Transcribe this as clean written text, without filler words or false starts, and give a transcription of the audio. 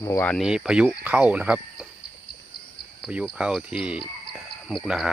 เมื่อวานนี้พายุเข้านะครับ พายุเข้าที่ มุกดาหาร